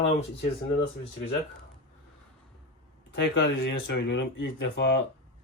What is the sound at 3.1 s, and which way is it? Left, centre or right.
Speech, left.